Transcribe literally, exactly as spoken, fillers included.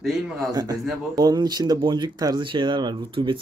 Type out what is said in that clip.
Değil mi gazlı bez? Ne bu? Onun içinde boncuk tarzı şeyler var. Rutubet.